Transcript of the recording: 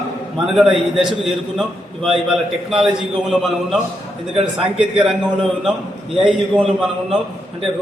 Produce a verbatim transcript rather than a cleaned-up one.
మనుగడ ఈ దశకు చేరుకున్నాం. ఇవాళ ఇవాళ టెక్నాలజీ యుగంలో మనం ఉన్నాం. ఎందుకంటే సాంకేతిక రంగంలో ఉన్నాం, ఏఐ యుగంలో మనం ఉన్నాం. అంటే.